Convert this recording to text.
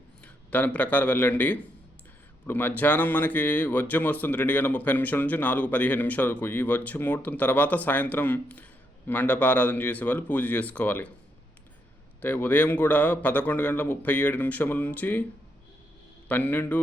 దాని ప్రకారం వెళ్ళండి. ఇప్పుడు మధ్యాహ్నం మనకి వర్జ్యం వస్తుంది 2:30 నుంచి 4:15 వరకు. ఈ వర్జ్య ముహూర్తం తర్వాత సాయంత్రం మండపారాధన చేసే వాళ్ళు పూజ చేసుకోవాలి. అయితే ఉదయం కూడా 11:37 నుంచి 12.